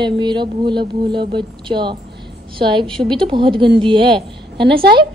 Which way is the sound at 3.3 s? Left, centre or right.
Centre.